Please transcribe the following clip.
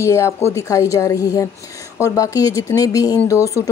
ये आपको दिखाई जा रही है। और बाकी ये जितने भी इन दो सूटों।